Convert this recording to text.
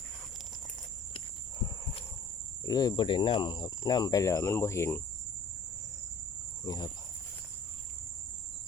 เลยบ่ได้นำครับนำไปแล้วมันบ่เห็น นี่ครับ